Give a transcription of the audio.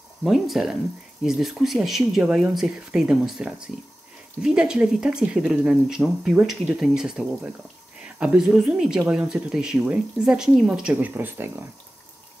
Moim celem jest dyskusja sił działających w tej demonstracji. Widać lewitację hydrodynamiczną piłeczki do tenisa stołowego. Aby zrozumieć działające tutaj siły, zacznijmy od czegoś prostego.